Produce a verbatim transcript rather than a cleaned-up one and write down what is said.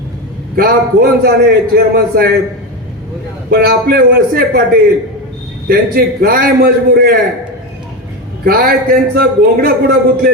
का कोण जाणे चेअरमन साहेब, पण आपले वळसे पाटील, त्यांची काय मजबुरी आहे, काय त्यांचं गोंगडं कुठं गुंतले.